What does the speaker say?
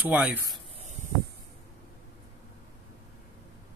Wife.